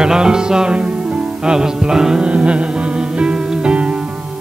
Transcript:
I'm sorry I was blind.